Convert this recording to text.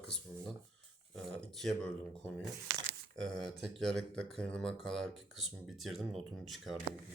Kısmında ikiye böldüm konuyu. Tekerlekte kırınıma kadarki kısmı bitirdim. Notunu çıkardım.